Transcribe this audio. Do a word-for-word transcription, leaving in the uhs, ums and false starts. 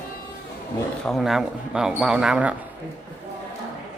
นี่เข้าห้องน้ำมาเอามาเอาน้ำนะครับ